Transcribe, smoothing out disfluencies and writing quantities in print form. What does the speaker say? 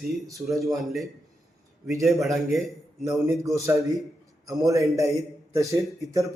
सूरज वानले, विजय भडांगे, नवनीत गोसावी, अमोल एंडाईत तसेच इतर.